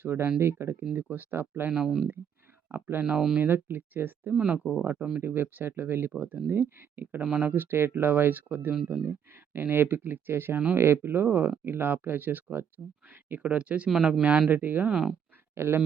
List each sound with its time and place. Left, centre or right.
0.0 s speech: right
1.7 s speech: centre
2.7 s speech: right
3.0 s speech: centre
3.3 s speech: right
4.4 s speech: centre
4.8 s speech: right; by 14.4 s centre
14.5 s speech: right
14.8 s speech: centre
15.5 s speech: right